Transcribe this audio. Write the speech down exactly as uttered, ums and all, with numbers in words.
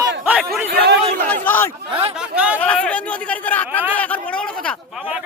ওই খুনি শুভেন্দু অধিকারী দ্বারা আক্রান্ত, এখন বড় বড় কথা।